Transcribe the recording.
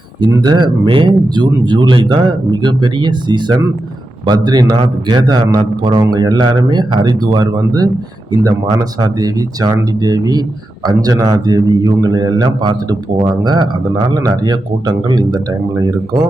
இந்த மே, ஜூன், ஜூலை தான் மிகப்பெரிய சீசன். பத்ரிநாத், கேதார்நாத் போகிறவங்க எல்லாருமே ஹரித்துவார் வந்து இந்த மானசா தேவி, சாண்டி தேவி, அஞ்சனா தேவி இவங்களை எல்லாம் பார்த்துட்டு போவாங்க. அதனால் நிறைய கூட்டங்கள் இந்த டைமில் இருக்கும்.